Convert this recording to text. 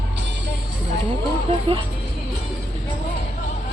เดี๋ยวเดี๋ยวเดี๋ยวเดี๋ยว